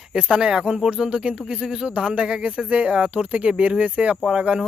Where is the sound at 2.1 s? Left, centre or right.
Right.